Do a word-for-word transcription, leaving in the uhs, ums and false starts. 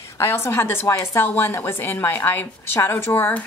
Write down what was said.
I also had this Y S L one that was in my eyeshadow drawer.